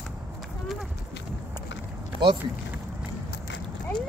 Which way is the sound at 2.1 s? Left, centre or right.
Left.